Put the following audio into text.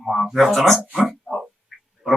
అభ్యర్థన.